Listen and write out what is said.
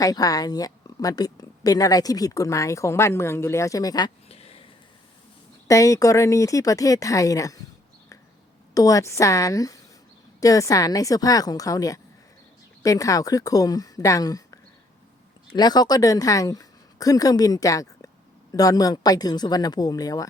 ครพาอย่างเงี้ยมันเป็นอะไรที่ผิดกฎหมายของบ้านเมืองอยู่แล้วใช่ไหมคะ ในกรณีที่ประเทศไทยเนี่ย ตรวจสาร เจอสารในเสื้อผ้าของเขาเนี่ย เป็นข่าวครึกโครมดัง แล้วเขาก็เดินทางขึ้นเครื่องบินจาก ดอนเมืองไปถึงสุวรรณภูมิแล้วอะ